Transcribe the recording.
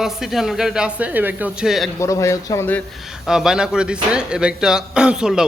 City 100 গাড়িটা আছে, এই বাইকটা হচ্ছে এক বড় ভাই হচ্ছে আমাদের বায়না করে দিছে, এই বাইকটা সোল্ড আউট।